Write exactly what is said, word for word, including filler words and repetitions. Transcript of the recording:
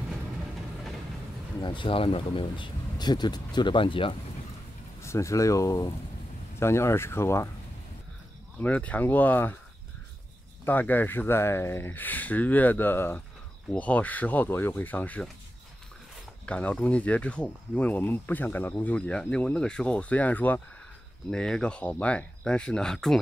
你看其他的苗都没问题，就就就这半截，损失了有将近二十颗瓜。我们这甜瓜大概是在十月的五号、十号左右会上市。赶到中秋节之后，因为我们不想赶到中秋节，因为那个时候虽然说哪个好卖，但是呢种。